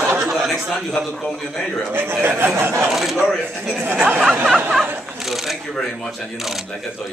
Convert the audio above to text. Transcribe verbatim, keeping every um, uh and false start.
Next time you have to call me a mayor. I mean, only Gloria. So thank you very much, and you know, like I told you.